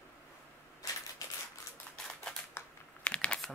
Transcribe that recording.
I got some.